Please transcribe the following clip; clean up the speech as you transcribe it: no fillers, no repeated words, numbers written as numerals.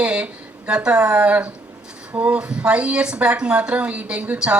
గత 4-5 years back మాత్రం ఈ డెంగ్యూ చాలా.